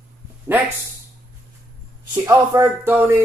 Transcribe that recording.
Next, she offered Tony